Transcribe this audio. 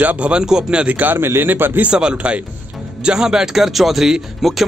भवन को अपने अधिकार में लेने पर भी सवाल उठाए, जहां बैठकर चौधरी मुख्यमंत्री।